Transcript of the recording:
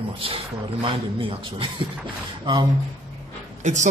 Much for reminding me, actually. It's